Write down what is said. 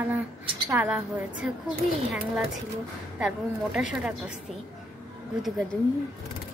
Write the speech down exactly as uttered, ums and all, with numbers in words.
পালা হয়েছে, খুবই হ্যাংলা ছিল, তারপর মোটা সোটা করছি গুদু গুদু।